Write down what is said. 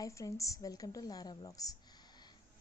Hi friends, welcome to Lara vlogs.